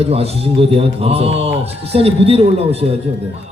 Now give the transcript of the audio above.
와주신 거에 대한 감사. 시장님 무대로 올라오셔야죠. 네.